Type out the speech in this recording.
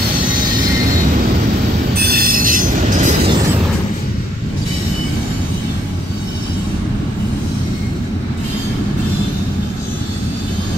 (no speech)